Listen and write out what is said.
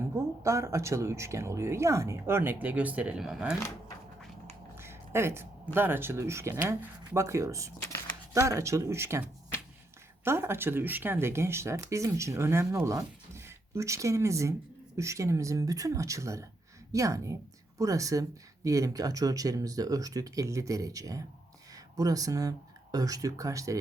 Bu dar açılı üçgen oluyor. Yani örnekle gösterelim hemen. Evet, dar açılı üçgene bakıyoruz. Dar açılı üçgen. Dar açılı üçgende gençler bizim için önemli olan üçgenimizin bütün açıları. Yani burası diyelim ki açı ölçerimizde ölçtük 50 derece. Burasını ölçtük kaç derece?